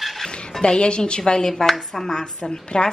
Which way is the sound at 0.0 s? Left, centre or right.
Centre.